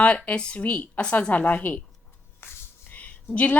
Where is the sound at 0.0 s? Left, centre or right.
Left.